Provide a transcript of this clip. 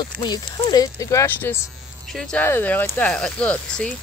When you cut it, the grass just shoots out of there like that. Like, look, see?